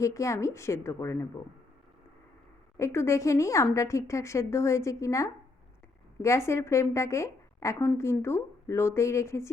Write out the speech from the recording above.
ঢেকে আমি সেদ্ধ করে নেব। একটু দেখে নিই আমটা ঠিকঠাক সেদ্ধ হয়েছে কি না। গ্যাসের ফ্লেমটাকে এখন কিন্তু লোতেই রেখেছি।